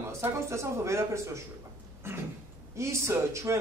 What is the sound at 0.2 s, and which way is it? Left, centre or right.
A man's voice, right.